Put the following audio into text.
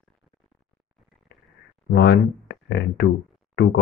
1 and 2, 2.